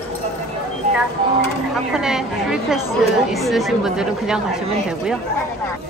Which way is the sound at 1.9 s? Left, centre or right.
Centre.